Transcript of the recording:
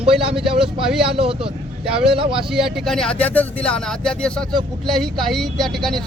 मुंबईला आम्ही ज्यावेळेस पावी आलो होतो, त्यावेळेला वाशी या ठिकाणी अध्यादेश दिला आणि अध्यादेशाचं कुठल्याही काही त्या ठिकाणी.